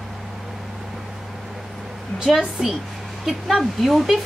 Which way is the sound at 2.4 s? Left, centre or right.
Centre.